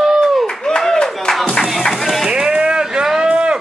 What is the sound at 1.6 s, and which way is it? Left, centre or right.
Music, centre.